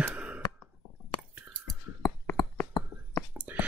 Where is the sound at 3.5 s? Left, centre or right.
Right.